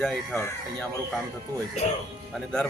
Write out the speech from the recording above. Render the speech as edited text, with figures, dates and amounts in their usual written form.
હેઠળ અહીંયા અમારું કામ થતું હોય છે અને દર